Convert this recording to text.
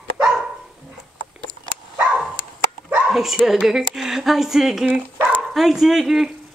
Hi, Sugar. Hi, Sugar. Hi, Sugar.